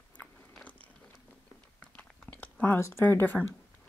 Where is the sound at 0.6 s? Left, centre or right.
Centre.